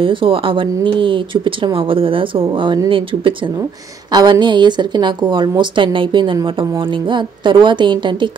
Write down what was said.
So అవన్నీ చూపించడం అవ్వదు కదా, సో అవన్నీ నేను చూపించాను. అవన్నీ అయ్యేసరికి నాకు ఆల్మోస్ట్ 10 అయిపోయింది అనమాట మార్నింగ్. ఆ తర్వాత ఏంటంటే